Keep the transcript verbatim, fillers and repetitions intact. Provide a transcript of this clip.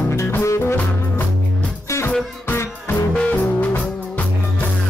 (no speech)